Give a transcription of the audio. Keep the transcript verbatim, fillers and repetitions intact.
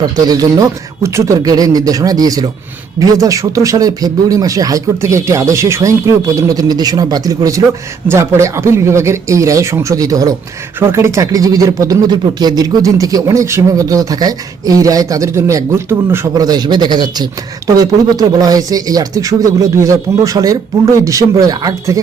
প্রাপ্তদের জন্য উচ্চতর গ্রেডের নির্দেশনা দিয়েছিল। দুই হাজার সতেরো সালের ফেব্রুয়ারি মাসে হাইকোর্ট থেকে একটি আদেশে স্বয়ংক্রিয় পদোন্নতির নির্দেশনা বাতিল করেছিল, যা পরে আপিল বিভাগের এই রায়ে সংশোধিত হলো। সরকারি চাকরিজীবীদের পদোন্নতি প্রক্রিয়ায় দীর্ঘদিন থেকে অনেক সীমাবদ্ধতা থাকায় এই রায় তাদের জন্য এক গুরুত্বপূর্ণ সফলতা হিসেবে দেখা যাচ্ছে। তবে পরিপত্রে বলা হয়েছে, এই আর্থিক সুবিধাগুলো দুই হাজার পনেরো সালের পনেরোই ডিসেম্বরের আগ থেকে।